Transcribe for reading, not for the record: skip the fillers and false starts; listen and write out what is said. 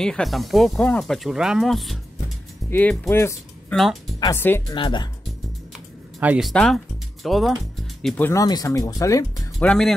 Hija tampoco, apachurramos y pues no hace nada. Ahí está todo. Y pues no, mis amigos, ¿sale? Ahora miren.